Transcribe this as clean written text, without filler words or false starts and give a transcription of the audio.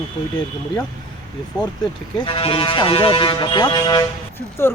போயிட்டே இருக்க முடியும். இது ஃபோர்த்து ட்ரிக்கு முடிஞ்சிச்சு. அஞ்சாவது ட்ரிக்கு பார்க்கலாம். ஃபிஃப்த் ஒரு.